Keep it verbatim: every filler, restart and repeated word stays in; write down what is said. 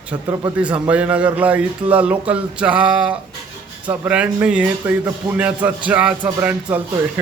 छत्रपती संभाजीनगरला इथला लोकल चहाचा ब्रँड नाही आहे, तर इथं पुण्याचा चहाचा ब्रँड चालतोय.